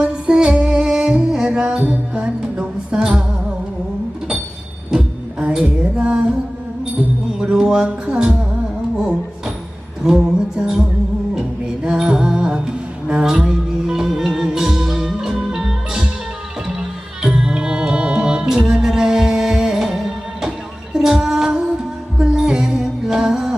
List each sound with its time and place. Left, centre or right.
0.0 s music: centre
4.9 s a sound: right
6.0 s music: centre
7.5 s music: centre
10.0 s music: centre
17.2 s music: centre
20.9 s female singing: centre
22.2 s music: centre